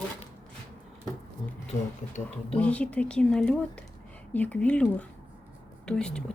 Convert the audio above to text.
Вот так, это туда. У її такий нальот, як велюр. Тобто.